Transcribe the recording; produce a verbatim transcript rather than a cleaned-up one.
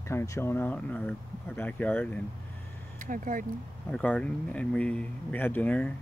Kind of chilling out in our, our backyard and Our garden. Our garden, and we, we had dinner.